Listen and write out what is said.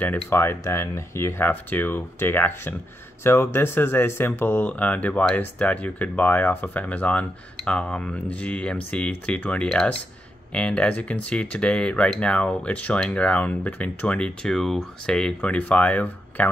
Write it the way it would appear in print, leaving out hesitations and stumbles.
Identified, then you have to take action. So this is a simple device that you could buy off of Amazon, GMC 320S. And as you can see today, right now, it's showing around between 20 to say 25.